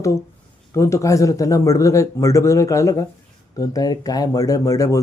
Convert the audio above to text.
तो म्हणतो, काय झालं त्यांना? मर्डरबद्दल काय कळलं का? तो म्हणतो, अरे काय मर्डर मर्डर बोल.